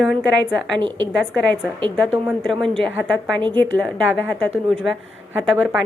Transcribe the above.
ग्रहण करायचं आणि एकदाच करायचं. एकदा तो मंत्र म्हणजे हातात पाणी घेतलं, डाव्या हातातून उजव्या हातावर पाणी.